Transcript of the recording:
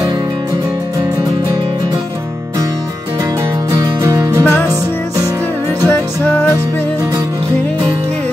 My sister's ex-husband can't get